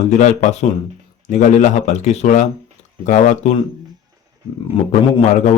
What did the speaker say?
मंदिरापासून निघालेला हा पालखी सोहळा गावातून प्रमुख मार्गावर.